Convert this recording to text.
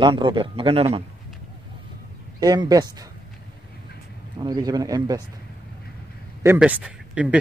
Land Rover. Maganda naman. M-Best. Ano ibig sabihin ng M-Best? M-Best. M-Best.